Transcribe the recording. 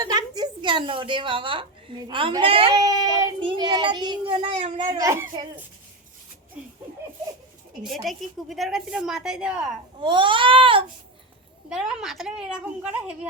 ডাকছিস কেন রে বাবা? আমরা তিনজনাই আমরা রং খেল। এটা কি খুবই দরকার ছিল মাথায় দেওয়া? ও। দাঁড়া, মাথাটা এরকম করা হেভি।